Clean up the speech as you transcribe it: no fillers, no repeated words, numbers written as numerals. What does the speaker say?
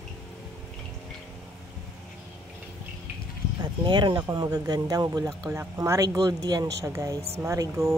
At meron akong magagandang bulaklak. Marigold yan siya guys. Marigold.